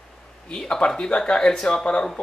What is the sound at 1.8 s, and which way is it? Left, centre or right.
Speech, left.